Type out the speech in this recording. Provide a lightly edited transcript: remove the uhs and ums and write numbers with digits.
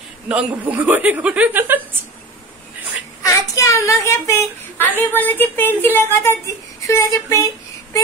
নঙ্গভঙ্গ হয়ে ঘুরে বেড়াচ্ছে। আজকে আমাকে আমি বলেছি পেন্সিলের কথা শুনেছি।